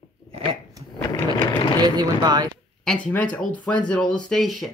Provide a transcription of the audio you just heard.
And days went by, and he met old friends at all the stations.